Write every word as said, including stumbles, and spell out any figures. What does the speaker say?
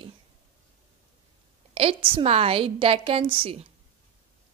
It's my decency.